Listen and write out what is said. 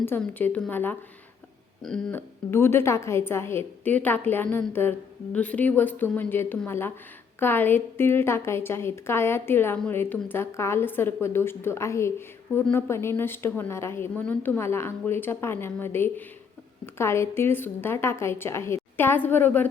चमचे तुम्हाला दूध टाकायचं आहे. ते टाकल्यानंतर दुसरी वस्तू म्हणजे तुम्हाला काळे तीळ टाकायचे आहेत. काळ्या तिळामुळे तुमचा काल सर्पदोष जो आहे पूर्णपणे नष्ट होणार आहे. म्हणून तुम्हाला आंघोळीच्या पाण्यामध्ये काळे तीळसुद्धा टाकायचे आहेत. त्याचबरोबर.